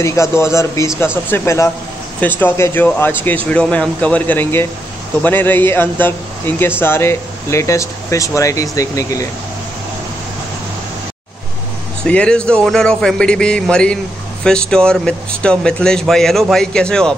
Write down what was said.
का 2020 का सबसे पहला फिश स्टॉक है जो आज के इस वीडियो में हम कवर करेंगे। तो बने रहिए अंत तक इनके सारे latest fish varieties देखने के लिए। So here is the owner of MBDB Marine Fish Store, Mister Mithilesh भाई। हेलो भाई, कैसे हो आप?